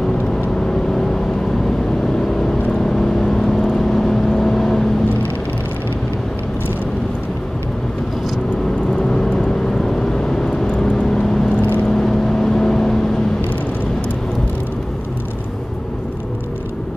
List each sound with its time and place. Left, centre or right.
0.6 s vehicle: centre
9.0 s vehicle: centre
11.4 s vehicle: left
11.8 s vehicle: centre